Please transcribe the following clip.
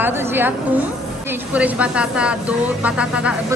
De atum. Gente, purê de batata.